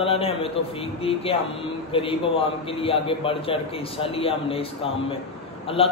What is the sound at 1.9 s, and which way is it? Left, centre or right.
A man's voice, centre.